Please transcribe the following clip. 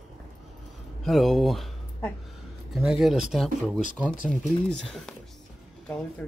Hello. Hi. Can I get a stamp for Wisconsin, please? Of course. $1.30.